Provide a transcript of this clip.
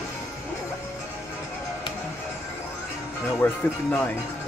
Now we're at 59.